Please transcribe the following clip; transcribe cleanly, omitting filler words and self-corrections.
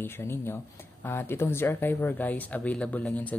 Ninyo. At itong ZArchiver guys, available lang yan sa